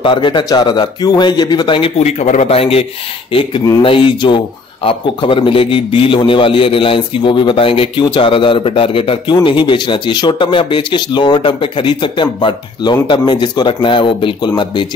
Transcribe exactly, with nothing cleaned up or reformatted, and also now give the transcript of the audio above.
Target है चार हजार। क्यों है ये भी बताएंगे, पूरी खबर बताएंगे। एक नई जो आपको खबर मिलेगी, डील होने वाली है रिलायंस की, वो भी बताएंगे क्यों चार हजार रुपए टारगेट है, क्यों नहीं बेचना चाहिए। शॉर्ट टर्म में आप बेच के लॉन्ग टर्म पे खरीद सकते हैं, but long term में जिसको रखना है वो बिल्कुल मत बेचिए।